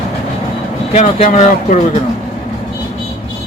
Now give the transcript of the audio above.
কেন camera off করবে কেন?